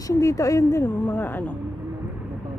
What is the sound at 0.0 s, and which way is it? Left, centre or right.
A woman's voice, centre.